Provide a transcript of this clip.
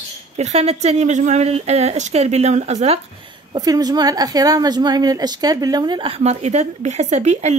في الخانة الثانية مجموعة من الأشكال باللون الأزرق، وفي المجموعة الأخيرة مجموعة من الأشكال باللون الأحمر. إذا بحسب.